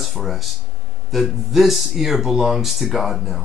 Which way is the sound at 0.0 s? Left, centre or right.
Centre.